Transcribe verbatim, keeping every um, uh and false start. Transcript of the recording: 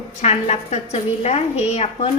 छान लागतात चवीला. हे आपण.